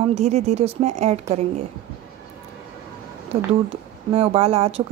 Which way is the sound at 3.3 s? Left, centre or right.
Right.